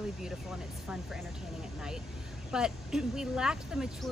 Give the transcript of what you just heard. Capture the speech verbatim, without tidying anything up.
Beautiful and it's fun for entertaining at night. But we lacked the maturity.